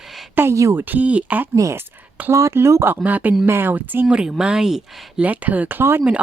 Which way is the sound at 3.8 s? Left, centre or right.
Right.